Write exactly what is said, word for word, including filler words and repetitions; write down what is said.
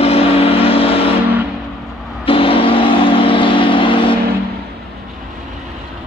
(no speech)